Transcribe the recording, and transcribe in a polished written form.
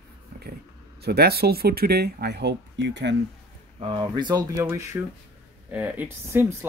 Okay, so that's all for today. I hope you can resolve your issue. It seems